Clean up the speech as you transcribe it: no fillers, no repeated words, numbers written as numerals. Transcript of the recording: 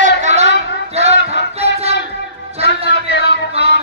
कलम जरा थम के चल, चलना तेरा मुकाम।